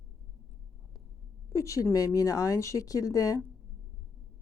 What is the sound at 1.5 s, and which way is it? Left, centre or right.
A woman's voice, centre.